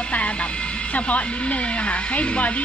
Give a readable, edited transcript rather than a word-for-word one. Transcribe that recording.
แฟแบบเฉพาะนิดนึงอะค่ะ ให้ body.